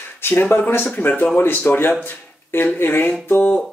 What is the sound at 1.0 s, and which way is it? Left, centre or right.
Speech, left.